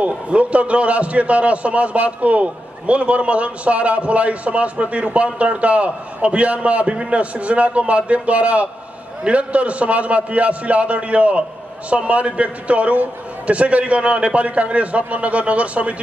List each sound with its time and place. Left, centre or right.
0.0 s a man's voice: right